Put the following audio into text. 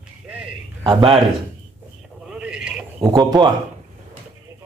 Habari? Uko poa?